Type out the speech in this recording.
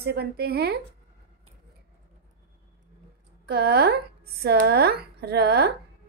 से बनते हैं? क, स, र।